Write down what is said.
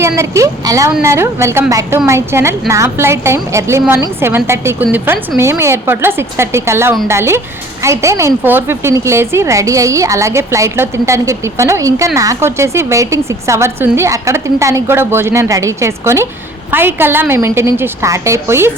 అందరికీ ఎలా ఉన్నారు? Welcome back to my channel. నా flight time early morning 7:30కి ఉంది ఫ్రెండ్స్. మేము ఎయిర్పోర్ట్లో 6:30 కల్లా ఉండాలి. అయితే నేను 4:15కి లేచి రెడీ అయ్యి, అలాగే ఫ్లైట్లో తినడానికి టిఫిన్, ఇంకా నాకు వచ్చేసి వెయిటింగ్ 6 అవర్స్ ఉంది. అక్కడ తినడానికి కూడా భోజనం రెడీ చేసుకొని 5 కల్లా మేము ఇంటి నుంచి స్టార్ట్ అయిపోయి.